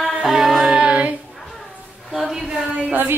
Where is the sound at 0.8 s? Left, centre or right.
Right.